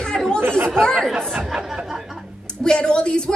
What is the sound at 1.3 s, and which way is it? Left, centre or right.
Speech, centre.